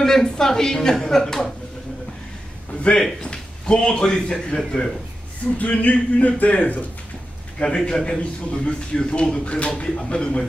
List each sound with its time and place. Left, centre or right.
0.0 s a woman's voice: centre
2.8 s a man's voice: centre
5.6 s speech: left
7.5 s speech: centre